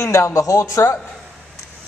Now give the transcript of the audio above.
Down the whole truck.